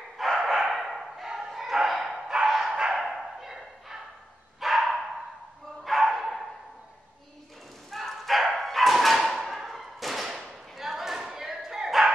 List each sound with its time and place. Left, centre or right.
0.2 s dog: centre
0.6 s bow-wow: centre
2.4 s dog: centre
2.7 s dog: right
3.0 s bow-wow: centre
4.6 s dog: centre
5.9 s bow-wow: centre
7.9 s bow-wow: centre
8.5 s thump: centre
10.8 s a sound: centre